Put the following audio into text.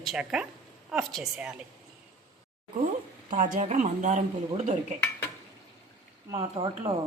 వచ్చాక ఆఫ్ చేసేయాలి. తాజాగా మందారం పూలు కూడా దొరికాయి మా తోటలో.